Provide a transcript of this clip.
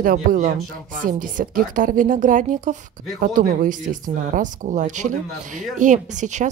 Это было 70 гектар виноградников, потом его, естественно, раскулачили. И сейчас